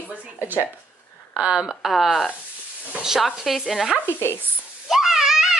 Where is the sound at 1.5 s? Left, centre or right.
Centre.